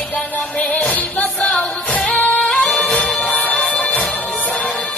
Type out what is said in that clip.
गाना मेरी बसा।